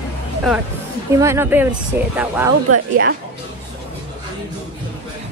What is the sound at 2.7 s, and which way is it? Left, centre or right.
Speech, right.